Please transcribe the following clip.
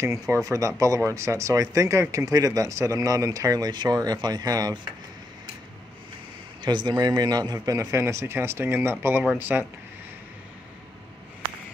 For that Boulevard set. So I think I've completed that set. I'm not entirely sure if I have, because there may or may not have been a fantasy casting in that Boulevard set.